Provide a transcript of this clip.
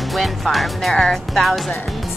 Wind farm. There are thousands.